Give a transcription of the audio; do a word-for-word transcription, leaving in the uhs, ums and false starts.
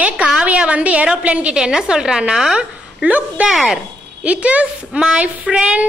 Kavya வந்து aeroplane கிட்ட என்ன சொல்றான்னா, "Look there, it is my friend."